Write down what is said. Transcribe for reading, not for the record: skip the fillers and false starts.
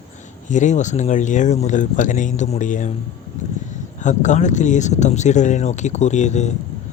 இறை வசனங்கள் 7 முதல் 15 முடிய. அக்காலத்தில் இயேசு தம் சீடர்களை நோக்கி கூறியது.